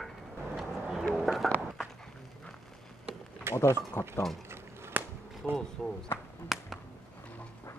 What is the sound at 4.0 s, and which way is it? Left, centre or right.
Speech, left.